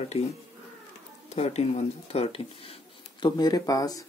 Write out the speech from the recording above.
13 13 1 13। तो मेरे पास